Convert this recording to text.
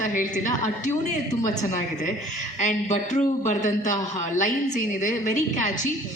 ಹೇಳ್ತಿಲ್ಲ, ಆ ಟ್ಯೂನೇ ತುಂಬ ಚೆನ್ನಾಗಿದೆ. ಆ್ಯಂಡ್ ಭಟ್ರು ಬರೆದಂತಹ ಲೈನ್ಸ್ ಏನಿದೆ, ವೆರಿ ಕ್ಯಾಚಿ.